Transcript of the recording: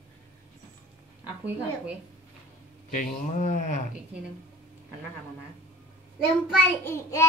อ่ะคุยก่อนคุย เก่งมาก อีกทีนึงหันมาหามามา ลืมไปอีกแล้